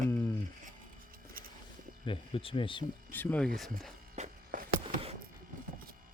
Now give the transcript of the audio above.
네, 요쯤에 심어야겠습니다.